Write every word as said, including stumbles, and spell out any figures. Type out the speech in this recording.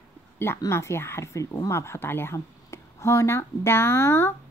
لا، ما فيها حرف ال U، ما بحط عليها. هنا da.